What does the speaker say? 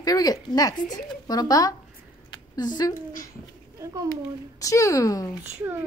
Very good. Next. What about zoo? 이거 뭐야? Chew. Chew.